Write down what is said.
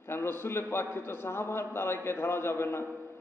কারণ রসুল পাককে তো সাহাবার তালাইকে ধরা যাবে না।